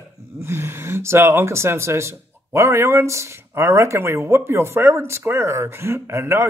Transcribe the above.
So Uncle Sam says, well, young'uns, I reckon we whoop you fair and square, and now